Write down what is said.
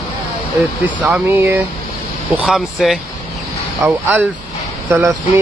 905 أو 1300.